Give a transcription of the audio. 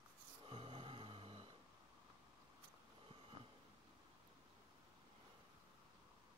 (no speech)